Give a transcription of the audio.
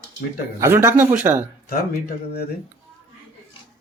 मीठ टाका. अजून टाक ना पुषा. थांब, मीठ टाका आधी.